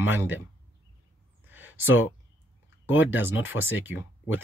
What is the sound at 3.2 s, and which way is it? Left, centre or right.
Speech, centre.